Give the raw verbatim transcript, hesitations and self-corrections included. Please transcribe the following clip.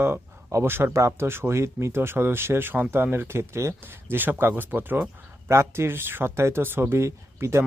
অবসরপ্রাপ্ত, শহীদ, মৃত সদস্যের সন্তানের ক্ষেত্রে যেসব কাগজপত্র: প্রার্থীর সত্যায়িত ছবি, পিতা।